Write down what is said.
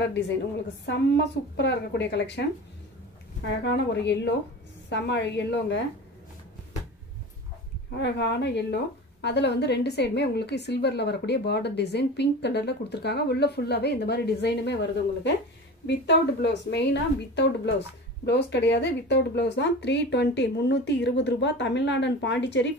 Design உங்களுக்கு செம்ம சூப்பராக இருக்கக்கூடிய கலெக்ஷன். அழகான ஒரு எல்லோ, செம்ம எல்லோங்க, அழகான எல்லோ. அதில் வந்து ரெண்டு சைடுமே உங்களுக்கு சில்வரில் வரக்கூடிய border design pink கலரில் கொடுத்துருக்காங்க. உள்ள ஃபுல்லாகவே இந்த மாதிரி டிசைனுமே வருது உங்களுக்கு. வித்தவுட் ப்ளவுஸ், மெயினாக without blouse, blouse கிடையாது, வித்தவுட் ப்ளவுஸ் தான். 320, 320 ரூபாய். தமிழ்நாடு அண்ட் பாண்டிச்சேரி.